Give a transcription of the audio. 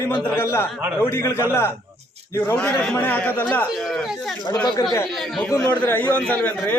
ಶ್ರೀಮಂತರಿಗಲ್ಲ, ರೌಡಿಗಳಿಗಲ್ಲ. ನೀವು ರೌಡಿಗಳಿಗೆ ಮನೆ ಹಾಕೋದಲ್ಲ, ಬಡಬಗ್ಗರಿಗೆ. ಮಗು ನೋಡಿದ್ರೆ ಅಯ್ಯೋ ಅನ್ಸಲ್ವೇನ್ರಿ?